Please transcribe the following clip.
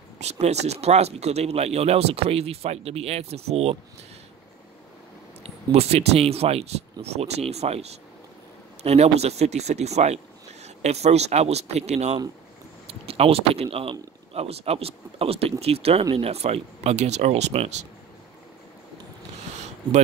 Spence his props because they were like, yo, that was a crazy fight to be asking for with 15 fights, 14 fights. And that was a 50-50 fight. At first, I was picking Keith Thurman in that fight against Errol Spence. But